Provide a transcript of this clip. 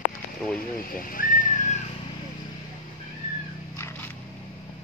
ត្រួយអើយចឹង។